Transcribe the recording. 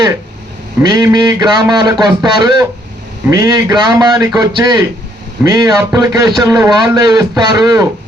మీ మీ గ్రామాలకు వస్తారు. మీ గ్రామానికి వచ్చి మీ అప్లికేషన్లు వాళ్ళే ఇస్తారు.